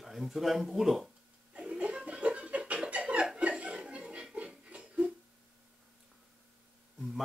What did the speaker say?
Einen für deinen Bruder.